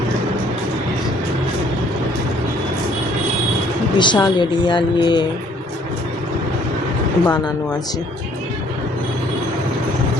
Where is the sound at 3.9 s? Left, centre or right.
Centre.